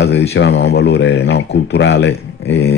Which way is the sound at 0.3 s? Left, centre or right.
Left.